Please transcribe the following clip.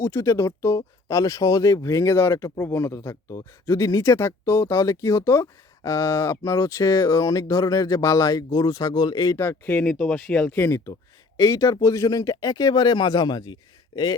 উঁচুতে ধরতো তাহলে সহজেই ভেঙে যাওয়ার একটা প্রবণতা থাকতো। যদি নিচে থাকতো তাহলে কি হতো, আপনার হচ্ছে অনেক ধরনের যে বালাই, গরু ছাগল এইটা খেয়ে নিত বা শিয়াল খেয়ে নিত। এইটার পজিশনিংটা একেবারে মাঝামাঝি।